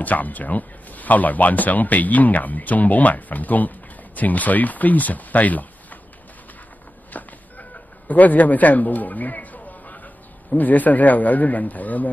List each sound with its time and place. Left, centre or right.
0.0 s speech: left
7.1 s chicken: left
8.1 s a man's voice: left